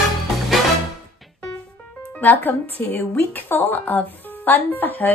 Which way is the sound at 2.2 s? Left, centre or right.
Left.